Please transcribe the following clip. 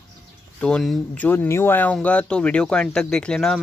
तो जो न्यू आया होगा तो वीडियो को एंड तक देख लेना।